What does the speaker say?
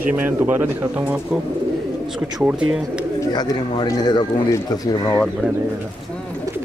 ये मैं दोबारा दिखाता हूँ आपको, इसको छोड़ दिए। तस्वीर।